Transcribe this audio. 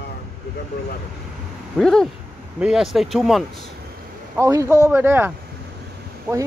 November 11th. Really? Me, I stay 2 months. Oh, he go over there.